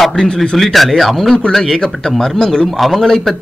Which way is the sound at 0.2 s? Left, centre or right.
Centre.